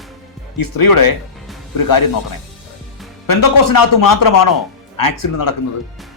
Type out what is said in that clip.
ഈ സ്ത്രീയുടെ ഒരു കാര്യം നോക്കണേ. പെന്തക്കോസിനകത്ത് മാത്രമാണോ ആക്സിഡന്റ് നടക്കുന്നത്?